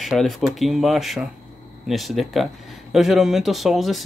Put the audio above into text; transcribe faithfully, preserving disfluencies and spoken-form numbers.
Ele ficou aqui embaixo, ó, nesse de cá. Eu geralmente eu só uso esse.